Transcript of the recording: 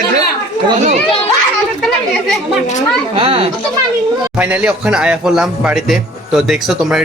Finally ওখানে আয়া পড়লাম বাড়িতে। তো দেখছো তোমরা।